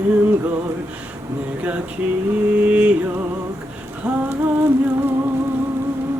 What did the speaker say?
걸 내가 기억하며.